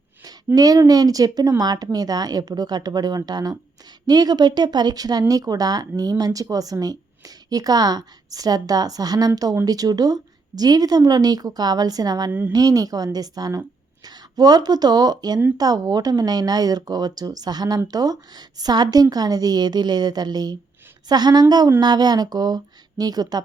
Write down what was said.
నేను చెప్పిన మాట మీద ఎప్పుడూ కట్టుబడి ఉంటాను. నీకు పెట్టే పరీక్షలన్నీ కూడా నీ మంచి కోసమే. ఇక శ్రద్ధ సహనంతో ఉండి చూడు, జీవితంలో నీకు కావలసినవన్నీ నీకు అందిస్తాను. ఓర్పుతో ఎంత ఓటమినైనా ఎదుర్కోవచ్చు. సహనంతో సాధ్యం కానిది ఏదీ లేదే తల్లి. సహనంగా ఉన్నావే అనుకో, నీకు.